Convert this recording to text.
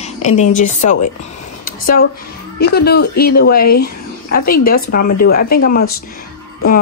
And then just sew it. So you could do either way. I think that's what I'm gonna do. I think I'm gonna